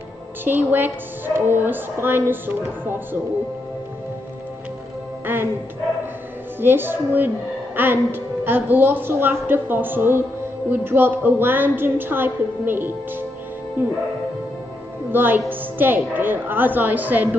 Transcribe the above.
T-Rex or Spinosaur fossil. And a Velociraptor fossil would drop a random type of meat, like steak, as I said.